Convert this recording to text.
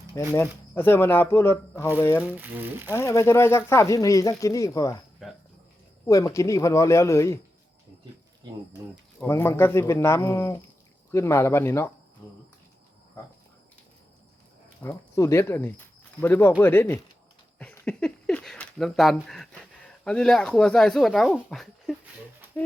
แม่นๆ เอาเสื้อมะนาวปุ๊บรถเฮาไปอัน เอาไปจักหน่อยจัก 30 นาทีจั่งกินอีก เพราะว่า ครับ อวยมากินอีก เพิ่นว่าแล้วเลย กิน มันก็สิเป็นน้ำขึ้นมาแล้วบัดนี้เนาะ ครับ เอา สูตรเด็ดอันนี้ บ่ได้บอกเพื่อเด็ดนี่ น้ำตาล อันนี้แหละ ครัวสายสูตรเอา